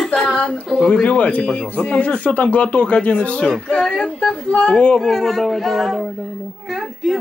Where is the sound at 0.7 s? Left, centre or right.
Centre.